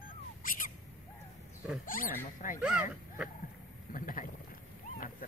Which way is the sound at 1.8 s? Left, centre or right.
Left.